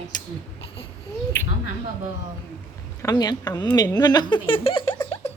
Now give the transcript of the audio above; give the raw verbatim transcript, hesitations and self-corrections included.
หอมหำบอบอ หำหยังหำเหม็นมันเนาะ เหม็น